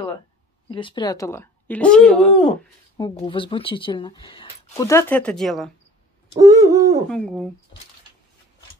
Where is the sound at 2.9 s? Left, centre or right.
Centre.